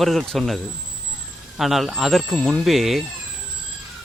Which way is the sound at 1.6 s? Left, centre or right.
Centre.